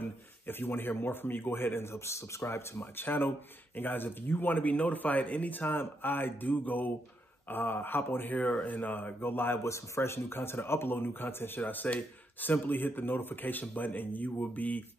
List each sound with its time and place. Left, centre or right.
0.0 s speech: left
2.8 s speech: left
8.4 s speech: left
9.7 s speech: left